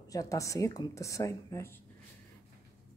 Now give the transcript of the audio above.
Já está seco, como está sem, mas.